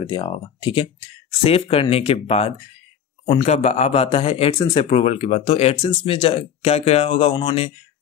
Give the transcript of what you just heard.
दिया होगा, ठीक है। सेव करने के बाद उनका अब आता है एडसेंस अप्रूवल के बाद। तो एडसेंस में क्या क्या होगा, उन्होंने।